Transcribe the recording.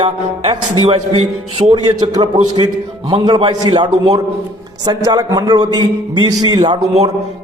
X DYSP શૌર્ય ચક્ર પુરસ્કૃત Mangalbhai C Ladumor, સંચાલક મંડળ વતી બીસી લાડુમોર.